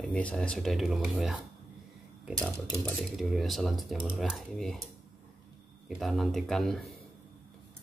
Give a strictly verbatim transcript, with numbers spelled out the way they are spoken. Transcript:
Ini saya sudah dulu Mas Bro ya. Kita berjumpa di video selanjutnya Mas Bro ya. Ini kita nantikan.